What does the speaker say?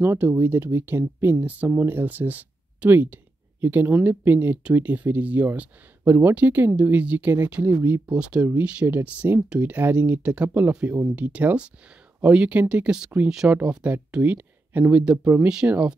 Not a way that we can pin someone else's tweet. You can only pin a tweet if it is yours. But what you can do is you can actually repost or reshare that same tweet, adding it a couple of your own details, or you can take a screenshot of that tweet and with the permission of